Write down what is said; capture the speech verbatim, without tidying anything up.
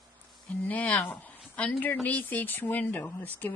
And now, underneath each window, let's give